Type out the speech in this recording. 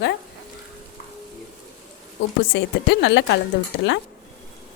உப்பு சேர்த்துட்டு நல்லா கலந்து விட்டுடலாம்.